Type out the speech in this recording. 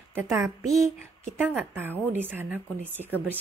Tetapi kita nggak tahu di sana kondisi kebersihan.